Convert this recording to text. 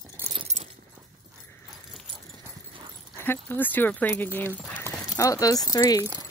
Those two are playing a game. Oh, those three.